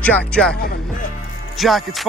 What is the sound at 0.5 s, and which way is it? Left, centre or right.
Music, left.